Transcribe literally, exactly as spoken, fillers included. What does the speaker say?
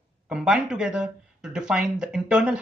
combine together to define the internal.